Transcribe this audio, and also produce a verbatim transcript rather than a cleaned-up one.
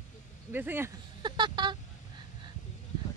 Biasanya.